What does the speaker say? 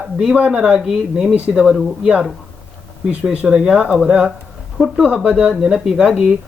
ದೀವಾನರಾಗಿ ನೇಮಿಸಿದವರು ಯಾರು? ವಿಶ್ವೇಶ್ವರಯ್ಯ ಅವರ ಹುಟ್ಟುಹಬ್ಬದ ನೆನಪಿಗಾಗಿ.